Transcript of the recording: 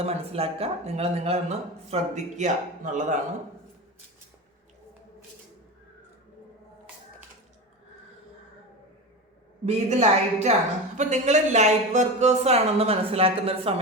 മനസ്സിലാക്കുക. നിങ്ങളെ ഒന്ന് ശ്രദ്ധിക്കുക എന്നുള്ളതാണ്. Be the light ആണ്. അപ്പം നിങ്ങൾ ലൈറ്റ് വർക്കേഴ്സ് ആണെന്ന് മനസ്സിലാക്കുന്ന ഒരു സമയം.